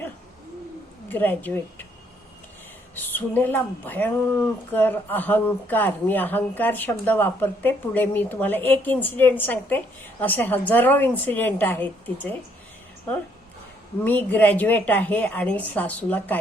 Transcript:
Graduate. सुनेला भयंकर अहंकार. मी अहंकार शब्द वापरते, पुढे मी तुम्हाला एक इन्सिडेंट सांगते, असे हजारो इन्सिडेंट आहेत तिचे. हं? मी ग्रॅज्युएट आहे आणि सासूला काय.